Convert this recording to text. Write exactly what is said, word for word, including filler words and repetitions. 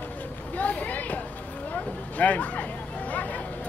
James.